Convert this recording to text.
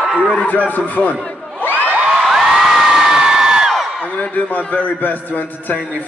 Are you ready to have some fun? I'm going to do my very best to entertain you.